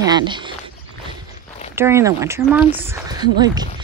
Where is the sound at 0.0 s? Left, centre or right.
Centre.